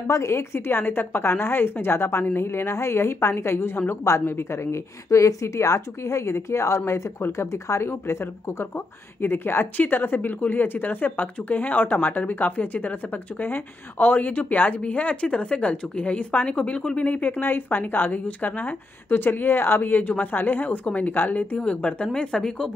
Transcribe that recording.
लगभग एक सीटी आने तक पकाना है, इसमें ज़्यादा पानी नहीं लेना है। यही पानी का यूज हम लोग बाद में भी करेंगे। तो एक सीटी आ चुकी है, ये देखिए, और मैं इसे खोल कर अब दिखा रही हूँ प्रेशर कुकर को। ये देखिए अच्छी तरह से, बिल्कुल ही अच्छी तरह से पक चुके हैं और टमाटर भी काफ़ी अच्छी तरह से पक चुके हैं और ये जो प्याज भी है अच्छी तरह से गल चुकी है। इस पानी को बिल्कुल भी नहीं फेंकना है, इस पानी का आगे यूज करना है। तो चलिए अब ये जो मसाले हैं उसको मैं निकाल लेती हूँ एक बर्तन में। सभी को।